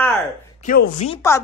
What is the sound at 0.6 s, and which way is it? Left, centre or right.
Speech, left.